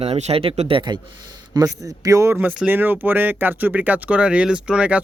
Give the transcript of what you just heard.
আমি শাড়িটা একটু দেখাই। পিওর মাসলিনের উপরে কারচুপির কাজ করা, রিয়েল স্টোনের কাজ।